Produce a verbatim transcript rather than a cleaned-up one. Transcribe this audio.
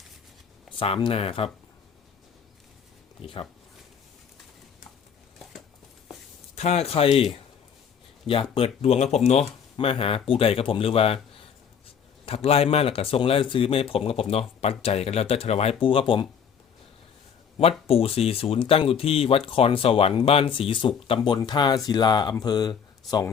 สามนาครับ นี่ครับ ถ้าใคร อยากเปิดดวงครับผมเนาะมาหาปูใดครับผมหรือว่า ทักไลน์มาแล้วก็ส่งไลน์ซื้อมาให้ผมครับผมเนาะปัจจัยกันแล้วแต่ถวายปูครับผม วัดปู่สี่ศูนย์ตั้งอยู่ที่วัดคอนสวรรค์บ้านศรีสุขตำบลท่าศิลาอำเภอสอง